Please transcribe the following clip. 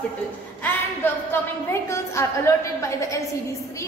And the coming vehicles are alerted by the LCD screen.